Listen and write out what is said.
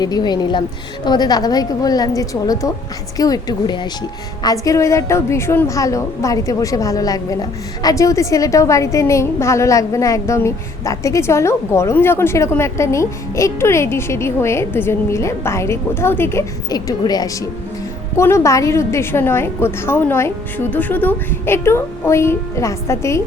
Ready হয়ে নিলাম। তোমাদের দাদাভাইকে বললাম যে চলো তো আজকেও একটু ঘুরে আসি, আজকের ওয়েদারটাও ভীষণ ভালো, বাড়িতে বসে ভালো লাগবে না, আর যেহেতু ছেলেটাও বাড়িতে নেই ভালো লাগবে না একদমই। তার থেকে চলো গরম যখন সেরকম একটা নেই, একটু রেডি সেডি হয়ে দুজন মিলে বাইরে কোথাও থেকে একটু ঘুরে আসি। কোনো বাড়ির উদ্দেশ্য নয়, কোথাও নয়, শুধু শুধু একটু ওই রাস্তাতেই।